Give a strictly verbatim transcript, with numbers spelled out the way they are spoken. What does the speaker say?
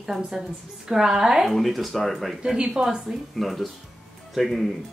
Thumbs up and subscribe. And we need to start like. Did he fall asleep? No, just taking.